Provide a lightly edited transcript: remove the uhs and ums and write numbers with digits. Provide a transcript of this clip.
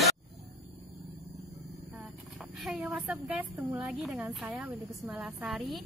Hey, what's up guys, ketemu lagi dengan saya Willy Kusmalasari.